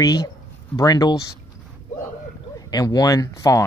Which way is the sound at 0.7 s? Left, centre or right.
Left.